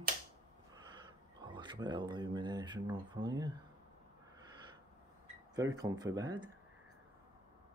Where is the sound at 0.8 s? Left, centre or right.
Centre.